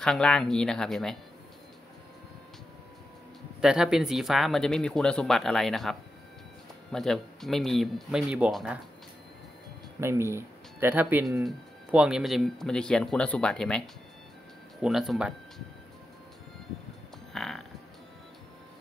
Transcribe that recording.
ข้างล่างนี้นะครับเห็นไหม แต่ถ้าเป็นสีฟ้ามันจะไม่มีคุณสมบัติอะไรนะครับ มันจะไม่มีบอกนะ ไม่มีแต่ถ้าเป็นพวกนี้มันจะเขียนคุณสมบัติเห็นไหม คุณสมบัติ